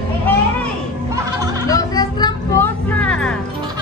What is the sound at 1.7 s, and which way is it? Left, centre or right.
Vehicle, centre.